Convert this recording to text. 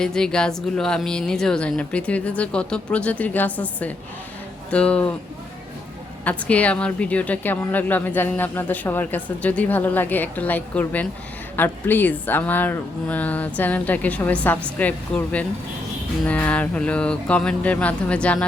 এই যে গাছগুলো আমি নিজেও জানি না পৃথিবীতে যে কত প্রজাতির গাছ আছে। তো আজকে আমার ভিডিওটা কেমন লাগলো আমি জানি না আপনাদের সবার কাছে। যদি ভালো লাগে একটা লাইক করবেন, আর প্লিজ আমার চ্যানেলটাকে সবাই সাবস্ক্রাইব করবেন, আর হলো কমেন্টের মাধ্যমে জানাবেন।